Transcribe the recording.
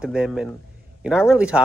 To them, and you're not really talking.